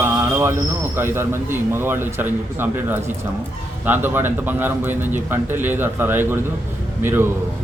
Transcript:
ఆడవాళ్ళను ఒక 5-6 మంది మగవాళ్ళు వచ్చారని చెప్పి కంప్లైంట్ రాసి ఇచ్చాము. దాంతోపాటు ఎంత బంగారం పోయిందని చెప్పి అంటే లేదు అట్లా రాయకూడదు, మీరు.